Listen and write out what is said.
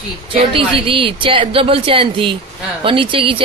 छोटी सी थी, डबल चैन थी। हाँ। और नीचे की।